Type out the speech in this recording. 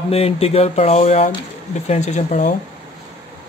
आपने इंटीग्रल पढ़ा हो या डिफ्रेंशिएशन पढ़ा हो।